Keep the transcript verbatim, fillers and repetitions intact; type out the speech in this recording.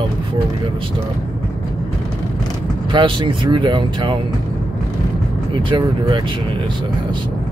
Before we gotta stop. Passing through downtown, whichever direction, it is a hassle.